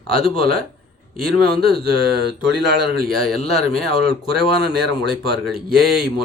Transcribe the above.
அதுபோல் இனிமேல் வந்து தொழிலாளர்கள் எல்லாருமே அவர்கள் குறைவான நேரம் உழைப்பார்கள். ஏஐ.